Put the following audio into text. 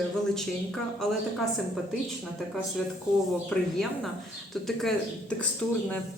Величенька, але така симпатична, така святково приємна. Тут таке текстурне.